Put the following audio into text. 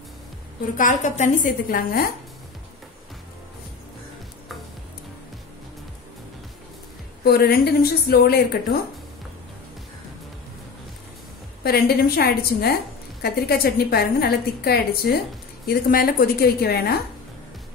ஒரு 1/4 கப் தண்ணி சேர்த்துக்கலாங்க. இப்போ ஒரு 2 நிமிஷம் ஸ்லோல இருக்கட்டும். இப்போ 2 நிமிஷம் ஆயிடுச்சுங்க. கத்திரிக்காய் சட்னி பாருங்க, நல்லா திக்காயிடுச்சு. இதுக்கு மேல கொதிக்க வைக்க வேணாம்.